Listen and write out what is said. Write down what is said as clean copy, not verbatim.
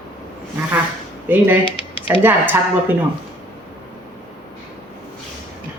นะคะ เป็นไงสัญญาณชัดบ่พี่น้อง